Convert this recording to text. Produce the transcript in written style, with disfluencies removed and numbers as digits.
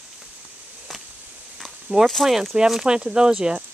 More plants. We haven't planted those yet.